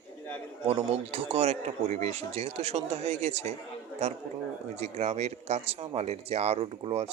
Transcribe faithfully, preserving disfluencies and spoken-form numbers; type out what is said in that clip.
মনোমুগ্ধকর একটা পরিবেশ। যেহেতু সন্ধ্যা হয়ে গেছে, তারপরেও ওই যে গ্রামের কাঁচা মালের যে আড়তগুলো আছে।